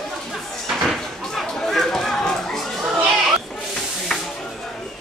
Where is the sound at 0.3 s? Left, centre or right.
Centre.